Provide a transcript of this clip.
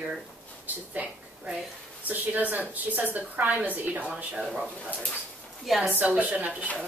To think, right? So she says the crime is that you don't want to share the world with others. Yes. And so we shouldn't have to share the